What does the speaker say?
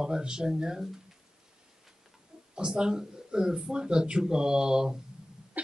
Versennyel. Aztán folytatjuk a